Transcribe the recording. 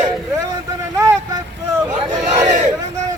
రేవంత్ అన్న నాయకత్వం. తెలంగాణ.